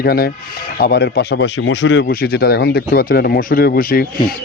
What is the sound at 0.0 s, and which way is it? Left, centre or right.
Speech, left.